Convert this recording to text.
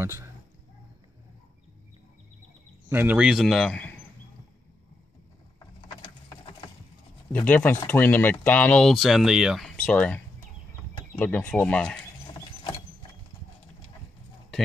And the reason the difference between the McDonald's and the, sorry, looking for my